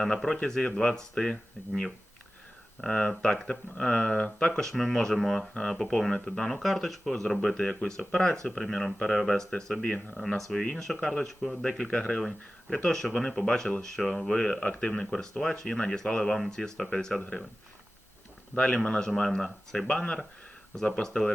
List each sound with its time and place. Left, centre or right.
0.0 s speech: centre
9.5 s speech: centre
10.2 s speech: centre
10.6 s speech: centre
11.2 s speech: centre
11.9 s speech: centre
14.3 s speech: left
15.1 s speech: centre
18.5 s speech: left